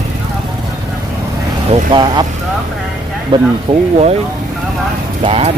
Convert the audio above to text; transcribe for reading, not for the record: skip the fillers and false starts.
Thuộc ấp Bình Phú Quế, xã.